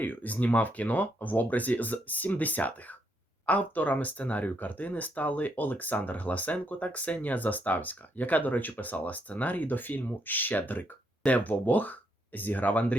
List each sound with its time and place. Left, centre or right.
0.0 s speech: left